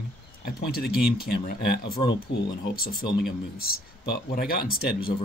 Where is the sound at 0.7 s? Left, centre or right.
Left.